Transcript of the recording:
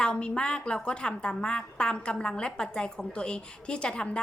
เรามีมากเราก็ทำตามมาก ตามกำลังและปัจจัยของตัวเองที่จะทำได้